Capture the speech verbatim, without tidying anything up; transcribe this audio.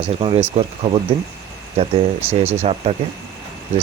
কোনো রেস্কিউয়ারকে খবর দিন, যাতে সে এসে সাপটাকে।